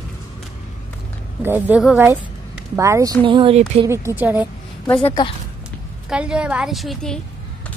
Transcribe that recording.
Guys देखो guys, बारिश नहीं हो रही फिर भी कीचड़ है। वैसे कल जो है बारिश हुई थी।